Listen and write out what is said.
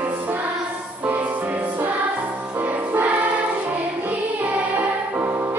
Christmas, it's Christmas, there's magic in the air.